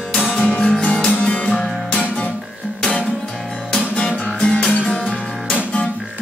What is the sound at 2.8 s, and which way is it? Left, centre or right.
Music, centre.